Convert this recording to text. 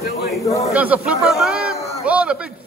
Here comes the flipper, dude. Oh, the big.